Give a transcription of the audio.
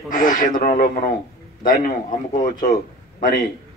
కొనుగోలు కేంద్రంలో మనం ధాన్యం అమ్ముకోవచ్చు. మరి.